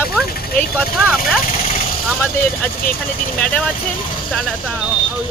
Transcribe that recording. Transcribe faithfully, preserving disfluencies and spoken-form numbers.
এই কথা আমরা আমাদের আজকে এখানে যিনি ম্যাডাম আছেন তারা।